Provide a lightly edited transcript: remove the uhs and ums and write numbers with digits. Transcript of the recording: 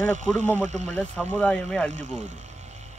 குடும்பம் மட்டுமல்ல, சமுதாயமே அழிஞ்சு போகுது.